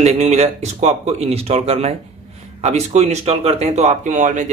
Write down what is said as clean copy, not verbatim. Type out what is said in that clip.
देखने को मिला, इसको आपको इंस्टॉल करना है। अब इसको इंस्टॉल करते हैं तो आपके मोबाइल में।